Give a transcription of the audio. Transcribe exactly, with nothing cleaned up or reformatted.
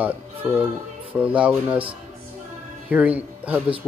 For, for allowing us hearing of His.